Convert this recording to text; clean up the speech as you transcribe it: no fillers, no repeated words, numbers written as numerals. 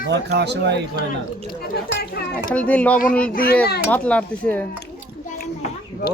খাওয়ার সময় করে না, খালি দিয়ে লবণ দিয়ে ভাত লাড়তেছে।